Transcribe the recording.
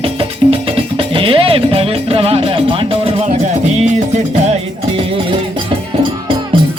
ಏ ಪವಿತ್ರವಾದ ಪಾಂಡವರ ಒಳಗ ನೀ ಸಿಟ್ಟ ಇಟ್ಟಿ.